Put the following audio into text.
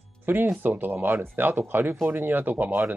プリンストンとかもあるんですね。あとカリフォルニアとかもある。